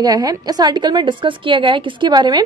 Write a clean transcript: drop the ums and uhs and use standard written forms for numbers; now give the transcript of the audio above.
गया है। इस आर्टिकल में डिस्कस किया गया है किसके बारे में?